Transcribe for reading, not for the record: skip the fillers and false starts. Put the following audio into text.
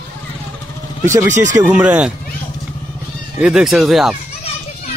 पीछे पीछे इसके घूम रहे हैं, ये देख सकते हैं आप।